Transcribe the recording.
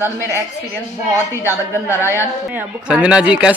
मेरा एक्सपीरियंस बहुत ही ज़्यादा गंदा रहा यार। संजना जी कैसे?